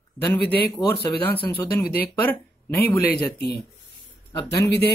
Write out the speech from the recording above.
धन विधेयक और संविधान संशोधन विधेयक पर नहीं बुलाई जाती है। अब धन विधेयक।